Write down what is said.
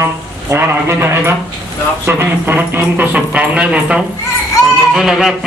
और आगे जाएगा। मैं आप सभी पूरी टीम को शुभकामनाएं देता हूं और मुझे लगा।